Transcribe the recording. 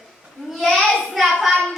Nie zna pani.